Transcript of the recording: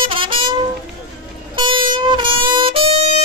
(no speech)